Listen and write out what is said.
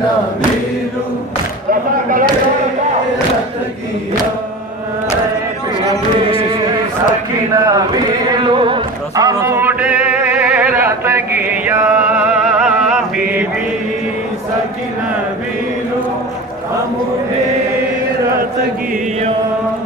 Sakina bilu amodera tagiya bibi Sakina bilu amodera tagiya.